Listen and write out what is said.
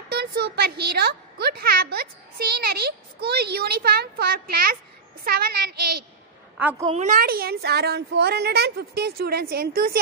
Cartoon superhero, good habits, scenery, school uniform for class 7 and 8. Our Kongunadians, around 415 students.